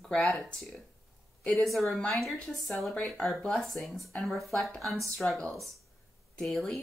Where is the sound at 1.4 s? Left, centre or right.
Centre.